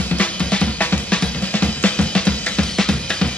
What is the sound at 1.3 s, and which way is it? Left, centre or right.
Music, left.